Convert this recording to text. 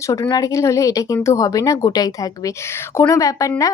ছোটো নারকেল হলে এটা কিন্তু হবে না, গোটাই থাকবে। কোনো ব্যাপার না।